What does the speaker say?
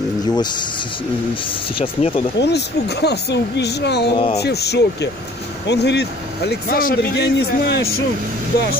Его сейчас нету, да? Он испугался, убежал, он вообще в шоке. Он говорит: Александр, я не знаю, что, да,